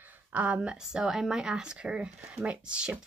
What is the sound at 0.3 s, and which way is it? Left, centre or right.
Speech, right.